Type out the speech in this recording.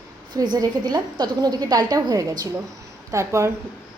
ফ্রিজে রেখে দিলাম। ততক্ষণ ওদিকে ডালটাও হয়ে গেছিলো। তারপর।